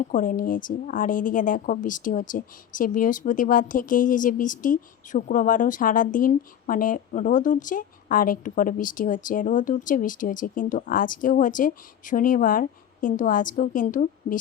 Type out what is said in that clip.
করে নিয়েছি। আর এইদিকে দেখো বৃষ্টি হচ্ছে, সে বৃহস্পতিবার থেকেই যে বৃষ্টি, শুক্রবারও সারাদিন মানে রোদ উঠছে আর একটু করে বৃষ্টি হচ্ছে, রোদ উঠছে বৃষ্টি হচ্ছে। কিন্তু আজকেও হচ্ছে শনিবার, কিন্তু আজকেও কিন্তু।